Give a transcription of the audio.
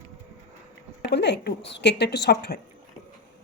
করলে একটু কেকটা একটু সফট হয়।